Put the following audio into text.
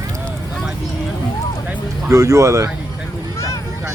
ยั่วๆเลย ใช้มือนี้จับคู่กัน